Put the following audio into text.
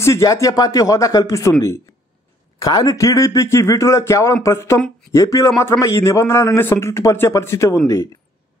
జాతీయ పార్టీ హోదా కల్పిస్తుంది. కానీ టీడీపీకి వీటిలో కేవలం ప్రస్తుతం ఏపీలో మాత్రమే ఈ నిబంధనలన్నీ సంతృప్తిపరిచే పరిస్థితి ఉంది.